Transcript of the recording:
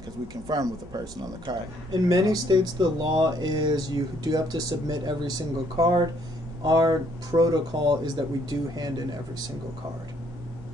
Because we confirm with the person on the card. In many states, the law is you do have to submit every single card. Our protocol is that we do hand in every single card.